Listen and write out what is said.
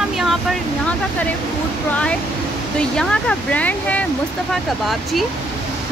हम यहाँ पर यहाँ का करें फूड ट्राई, तो यहाँ का ब्रांड है मुस्तफ़ा कबाबची।